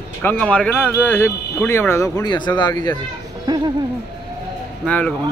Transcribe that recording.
कंघा मार के ना तो ऐसे खुंडियाँ बना दो, खुंडियाँ सरदार की जैसे। मैं लगाऊँ।